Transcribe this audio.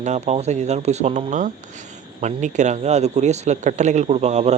என்ன பாவம் செஞ்சிருந்தாலும் போய் சொன்னோம்னா மன்னிக்கிறாங்க. அதுக்குரிய சில கட்டளைகள் கொடுப்பாங்க.